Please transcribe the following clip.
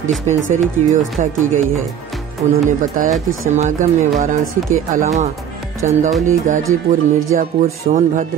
Dispensary की व्यवस्था की गई है। उन्होंने बताया कि समागम में वाराणसी के अलावा चंदौली, गाजीपुर, मिर्जापुर, सोनभद्र,